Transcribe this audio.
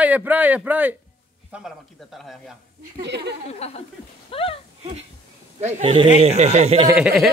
Spray, spray, spray. Zamba la maquita está allá.